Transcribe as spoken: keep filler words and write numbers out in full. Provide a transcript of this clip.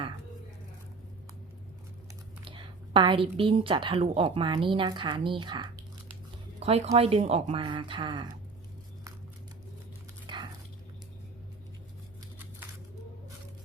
ปลายริบบิ้นจะทะลุออกมานี่นะคะนี่ค่ะ ค่อยๆดึงออกมาค่ะ ค่ะ